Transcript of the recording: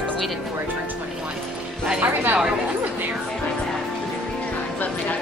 But we didn't before I turned 21. I remember you were there. But.